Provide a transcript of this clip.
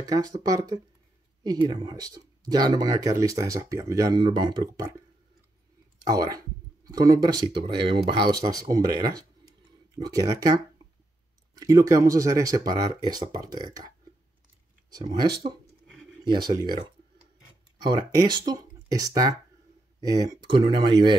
Acá esta parte y giramos esto. Ya no van a quedar listas esas piernas, ya no nos vamos a preocupar. Ahora, con los bracitos, ¿verdad? Ya habíamos bajado estas hombreras. Nos queda acá. Y lo que vamos a hacer es separar esta parte de acá. Hacemos esto y ya se liberó. Ahora, esto está con una manivela.